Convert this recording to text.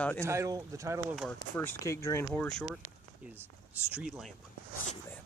The title of our first Cake Drain horror short is Street Lamp. Street Lamp.